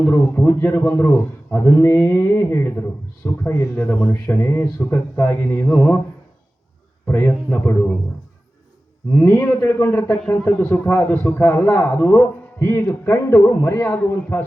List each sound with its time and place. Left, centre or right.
0.0 s a man's voice: left
7.1 s a man's voice: left
9.1 s a man's voice: left
10.2 s a man's voice: centre; by 13.8 s left
13.8 s a man's voice: left